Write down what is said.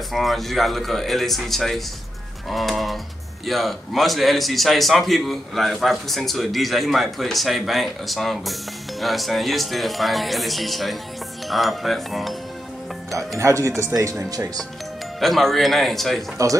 Platforms, you gotta look up LSE Chase. Yeah, mostly LSE Chase. Some people, like if I put into a DJ, he might put Che Bank or something, but you know what I'm saying? You still find it, LSE Chase, our platform. Got it. And how'd you get the stage name Chase? That's my real name, Chase. Oh, is it?